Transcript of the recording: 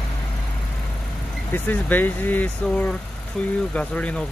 This is base Seoul to you gasoline of.